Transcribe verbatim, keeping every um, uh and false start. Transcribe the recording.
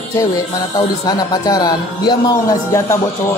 Cewek mana tahu di sana pacaran, dia mau ngasih jatah buat cowok.